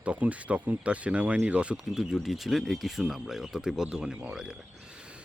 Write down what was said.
তখন তার সেনাবাহিনীর রসদ কিন্তু জুটিয়েছিলেন এই কৃষ্ণনাম রায়, অর্থাৎ এই বর্ধমানের মহারাজারা।